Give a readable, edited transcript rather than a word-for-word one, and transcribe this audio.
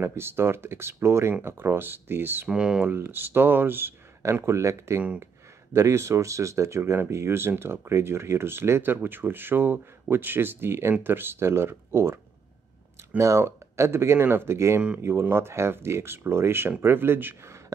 To be start exploring across these small stars and collecting the resources that you're going to be using to upgrade your heroes later, which will show which is the interstellar ore. Now, at the beginning of the game, you will not have the exploration privilege.